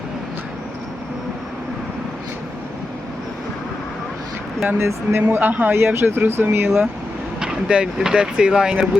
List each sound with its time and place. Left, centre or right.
4.8 s speech: right
5.2 s speech: right
5.7 s speech: right
7.4 s speech: centre